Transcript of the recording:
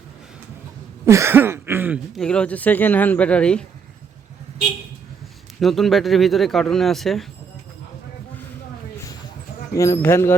এগুলো হচ্ছে second hand battery, নতুন ব্যাটারির ভিতরে কার্টুনে আছে। এখানে ভ্যান।